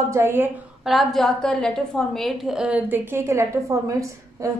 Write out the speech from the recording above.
आप जाइए और आप जाकर लेटर फॉर्मेट देखिए कि लेटर फॉर्मेट्स।